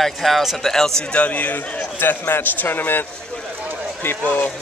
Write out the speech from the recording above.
Packed house at the LCW Deathmatch Tournament. People